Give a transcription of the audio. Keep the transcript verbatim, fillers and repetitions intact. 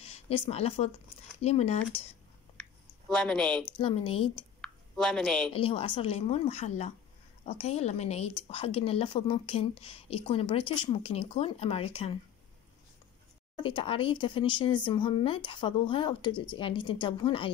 نسمع لفظ lemonade. Lemonade. Lemonade. Lemonade. اللي هو عصير ليمون محلى، okay، lemonade. وحقنا اللفظ ممكن يكون British، ممكن يكون امريكان. هذه تعاريف، definitions مهمة تحفظوها أو يعني تنتبهون عليها.